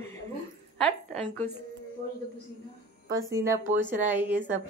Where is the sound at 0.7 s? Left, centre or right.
Centre.